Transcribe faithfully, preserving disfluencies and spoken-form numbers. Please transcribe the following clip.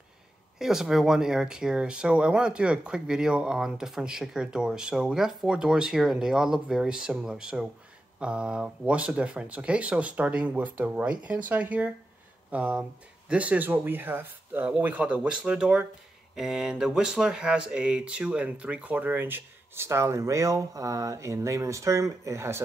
Hey, what's up everyone, Eric here. So I want to do a quick video on different shaker doors. So we got four doors here and they all look very similar. So uh, what's the difference? Okay, so starting with the right hand side here, um, this is what we have, uh, what we call the Whistler door. And the Whistler has a two and three quarter inch stile and rail. Uh, in layman's term, it has a